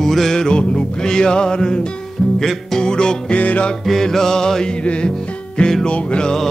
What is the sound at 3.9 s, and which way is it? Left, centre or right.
Music, centre.